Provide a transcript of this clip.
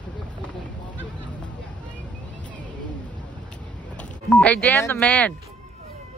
Hey, Dan the man.